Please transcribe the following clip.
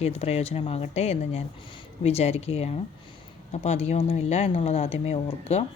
ഇത് പ്രയോജനമാകട്ടെ എന്ന് ഞാൻ വിചാരിക്കുകയാണ്. അപ്പോൾ അധികമൊന്നുമില്ല എന്നുള്ളത് ആദ്യമേ ഓർക്കുക.